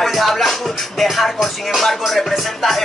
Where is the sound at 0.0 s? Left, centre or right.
Centre.